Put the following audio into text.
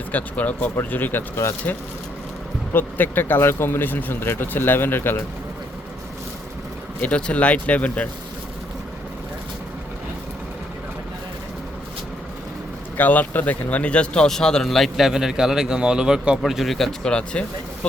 কাজ করা, কপার জরির কাজ করা আছে। প্রত্যেকটা কালার কম্বিনেশন সুন্দর। এটা হচ্ছে ল্যাভেন্ডার কালার, এটা হচ্ছে লাইট ল্যাভেন্ডার। কালারটা দেখেন, মানে জাস্ট অসাধারণ light lavender colour, একদম all over copper জরির কাজ করা আছে।